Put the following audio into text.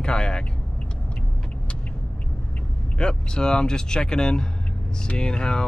Kayak. Yep, so I'm just checking in, seeing how